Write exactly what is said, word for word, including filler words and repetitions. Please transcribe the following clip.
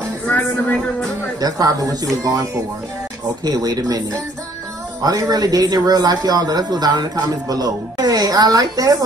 Ride on the regular motorbike. That's probably what she was going for. Okay, wait a minute. Are they really dating in real life, y'all? Let us know down in the comments below. Hey, I like that.